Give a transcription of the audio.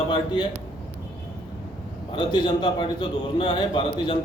Party आहे. भारतीय जनता पार्टीचं धोरण आहे. भारतीय जनता.